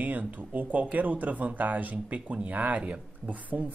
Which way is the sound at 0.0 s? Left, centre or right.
Right.